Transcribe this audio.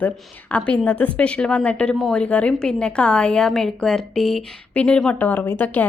അപ്പോൾ ഇന്നത്തെ സ്പെഷ്യൽ വന്നിട്ടൊരു മോരുകറിയും പിന്നെ കായ മെഴുക്ക് പുരട്ടി പിന്നെ ഒരു മുട്ട വറവ് ഇതൊക്കെയാണ്.